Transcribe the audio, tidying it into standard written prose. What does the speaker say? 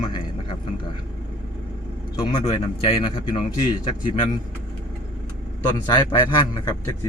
มาให้นะครับเพิ่นก็ ส่งมาด้วยน้ำใจนะครับ พี่น้องที่จักสิแม่น ต้นสายปลายทางนะครับจักสิ